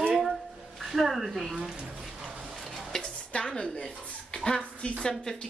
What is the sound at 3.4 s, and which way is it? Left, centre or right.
Speech, centre.